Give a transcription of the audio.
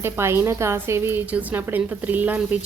అంటే పైన కాసేవి చూసినప్పుడు ఎంత థ్రిల్ అనిపించింది.